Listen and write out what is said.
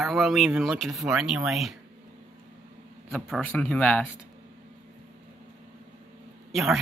What are we even looking for anyway? The person who asked. Your